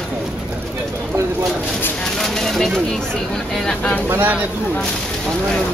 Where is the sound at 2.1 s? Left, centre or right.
Centre.